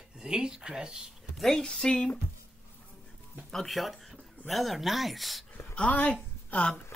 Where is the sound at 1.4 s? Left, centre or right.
Centre.